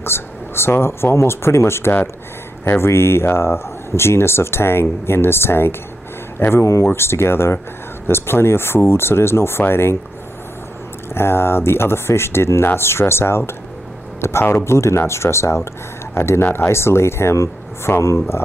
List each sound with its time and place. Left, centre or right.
0.0 s speech: left
11.1 s speech: left
16.2 s speech: left